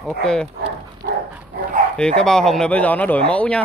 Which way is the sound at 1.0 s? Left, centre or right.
Right.